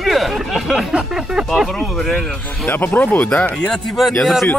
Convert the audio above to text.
Попробуй, реально. Попробуй. Я попробую, да. Я тебя не